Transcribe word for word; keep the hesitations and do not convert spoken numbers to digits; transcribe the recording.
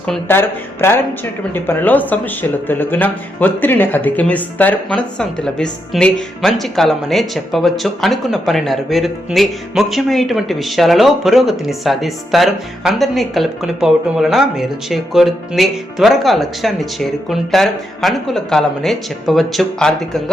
చేసుకుంటారు. ప్రారంభించినటువంటి పనిలో సమస్యలు తొలగున ఒత్తిడిని అధిగమిస్తారు. మనశ్శాంతి లభిస్తుంది. మంచి కాలం అనే చెప్పవచ్చు. అనుకున్న పని నెరవేరుతుంది. ముఖ్యమైనటువంటి విషయాలలో పురోగతిని సాధిస్తారు. అందరినీ కలుపుకుని పోవటం వలన మేలు చేకూరుతుంది. త్వరగా లక్ష్యాన్ని చేరుకుంటారు. అనుకూల కాలమనే చెప్పవచ్చు. ఆర్థికంగా.